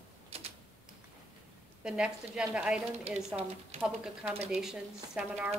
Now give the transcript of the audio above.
The next agenda item is Public Accommodations Seminar.